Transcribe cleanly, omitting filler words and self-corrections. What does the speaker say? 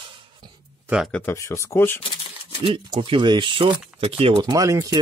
Так, это все скотч. И купил я еще такие вот маленькие.